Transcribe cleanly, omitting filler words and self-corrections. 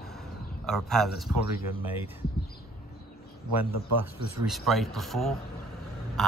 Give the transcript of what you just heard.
A repair that's probably been made when the bus was resprayed before.